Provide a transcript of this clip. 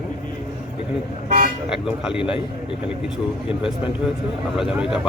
এখানে একদম খালি নাই, এখানে কিছু ইনভেস্টমেন্ট হয়েছে, আমরা যেন এটা।